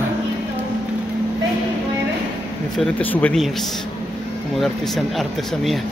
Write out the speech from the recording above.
Diferentes souvenirs, como de artesanía.